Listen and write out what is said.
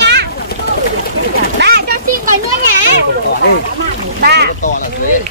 Ba cho xin cái nữa nhỉ. Ba. To là dưới.